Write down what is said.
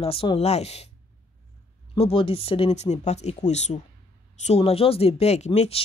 Una son life. Nobody said anything about Ekwensu. So una just dey beg make.